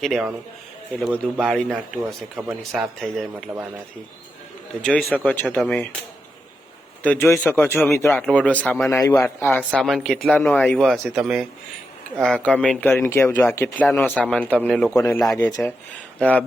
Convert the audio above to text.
દેવાનું, એટલે બધું બાળી નાખતું હશે, ખબર નહીં, સાફ થઈ જાય મતલબ આનાથી. તો જોઈ શકો છો તમે, તો જોઈ શકો છો મિત્રો, આટલો બધો સામાન આવ્યો. આ સામાન કેટલાનો આવ્યો હશે, તમે કમેન્ટ કરીને કહેજો. આ કેટલાનો સામાન તમને લોકોને લાગે છે?